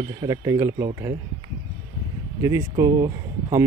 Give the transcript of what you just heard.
Rectangle plot है। यदि इसको हम।